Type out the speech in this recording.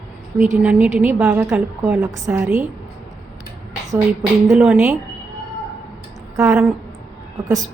వీటినన్నిటినీ బాగా కలుపుకోవాలి ఒకసారి. సో ఇప్పుడు ఇందులోనే కారం ఒక.